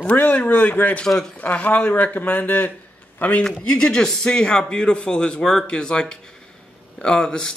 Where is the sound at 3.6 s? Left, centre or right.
Centre.